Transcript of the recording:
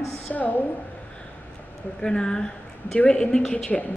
So we're gonna do it in the kitchen.